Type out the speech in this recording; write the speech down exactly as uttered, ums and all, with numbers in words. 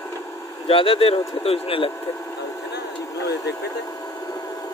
ज़्यादा देर होते तो इसने लगते। ना इग्नोर देखते थे।